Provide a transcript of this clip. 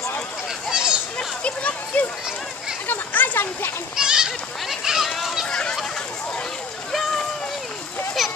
Keep it up with you. I got my eyes on you, Patton. Yay!